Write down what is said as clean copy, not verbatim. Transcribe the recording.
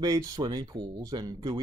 Made swimming pools and gooey.